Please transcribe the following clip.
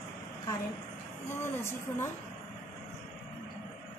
कारेन्टजों होनोसैखौ ना।